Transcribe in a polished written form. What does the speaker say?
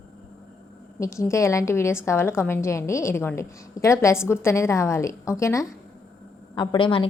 మీకు ఇంకా ఎలాంటి వీడియోస్ కావాలో కామెంట్ చేయండి. ఇదిగోండి, ఇక్కడ ప్లస్ గుర్తు అనేది రావాలి, ఓకేనా? అప్పుడే మనకి.